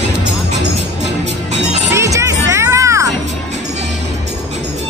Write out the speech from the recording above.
CJ Sarah!